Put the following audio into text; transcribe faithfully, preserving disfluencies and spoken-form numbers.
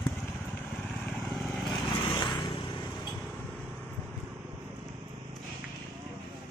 (no speech)